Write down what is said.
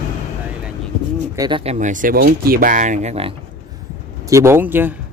Đây là những cái rắc MC4 chia 3 này các bạn, chia 4 chứ.